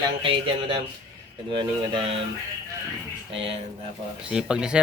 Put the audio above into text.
Lang kayo dyan, madam. Good morning, madam. Ayan, tapos. Sipag ni sir.